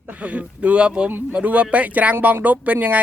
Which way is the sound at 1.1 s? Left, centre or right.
Right.